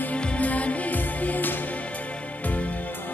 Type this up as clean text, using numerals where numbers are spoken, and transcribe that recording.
I need you.